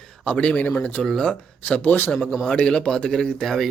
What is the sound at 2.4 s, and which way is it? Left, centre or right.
Speech, left.